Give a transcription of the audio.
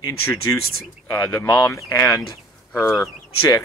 introduced the mom and her chick.